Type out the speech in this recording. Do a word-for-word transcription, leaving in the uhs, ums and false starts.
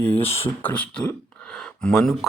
இயேசு கிறிஸ்து மனு.